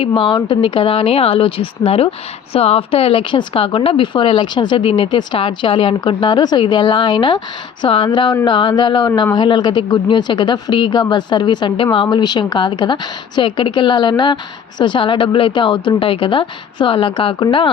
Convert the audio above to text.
బాగుంటుంది కదా అని ఆలోచిస్తున్నారు. So after elections కాకుండా బిఫోర్ ఎలక్షన్సే దీన్ని అయితే స్టార్ట్ చేయాలి అనుకుంటున్నారు. సో ఇది ఎలా అయినా సో ఆంధ్రాలో ఉన్న మహిళలకైతే గుడ్ న్యూసే కదా. ఫ్రీగా బస్ సర్వీస్ అంటే మామూలు విషయం కాదు కదా. సో ఎక్కడికి వెళ్ళాలన్నా సో చాలా డబ్బులు అయితే అవుతుంటాయి కదా. సో అలా కాకుండా.